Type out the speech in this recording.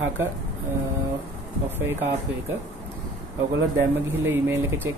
Offer එක ආපු එක. ඔයගොල්ලෝ දැන්ම ගිහිල්ලා ඊමේල් එක චෙක්.